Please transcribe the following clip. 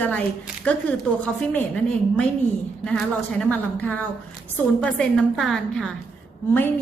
อะไรก็คือตัว Coffee Mate นั่นเองไม่มีนะคะ เราใช้น้ำมันรำข้าว 0%น้ำตาลค่ะ ไม่มี